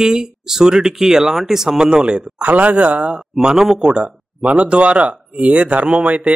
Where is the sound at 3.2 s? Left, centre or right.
Centre.